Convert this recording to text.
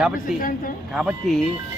కాబట్టి.